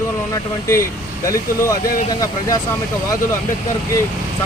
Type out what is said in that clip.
ఉన్నటువంటి దళితులు, అదేవిధంగా ప్రజాస్వామిక వాదులు అంబేద్కర్కి.